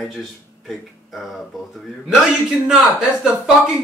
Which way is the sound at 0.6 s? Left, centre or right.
Centre.